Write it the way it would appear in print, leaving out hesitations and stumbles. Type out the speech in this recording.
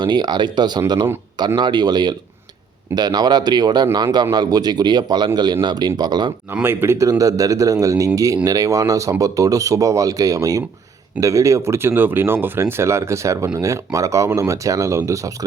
அரைத்த சந்தனம், கண்ணாடி வளையல். இந்த நவராத்திரியோட 4ஆம் நாள் பூஜைக்குரிய பலன்கள் என்ன அப்படின்னு பார்க்கலாம். நம்மை பிடித்திருந்த தரித்திரங்கள் நீங்கி நிறைவான சம்பத்தோடு சுப வாழ்க்கை அமையும். இந்த வீடியோ பிடிச்சிருந்து அப்படின்னா உங்கள் ஃப்ரெண்ட்ஸ் எல்லாருக்கும் ஷேர் பண்ணுங்கள். மறக்காமல் நம்ம சேனலை வந்து சப்ஸ்கிரைப்.